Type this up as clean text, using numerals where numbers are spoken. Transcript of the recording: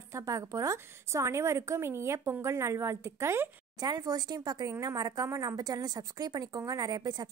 தான் பார்க்க போகிறோம். ஸோ அனைவருக்கும் இனிய பொங்கல் நல்வாழ்த்துக்கள். Channel first time பார்க்குறீங்கன்னா மறக்காமல் நம்ம சேனலை சப்ஸ்கிரைப் பண்ணிக்கோங்க. நிறைய பேர்.